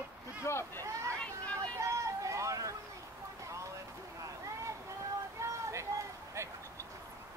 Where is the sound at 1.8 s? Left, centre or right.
Right.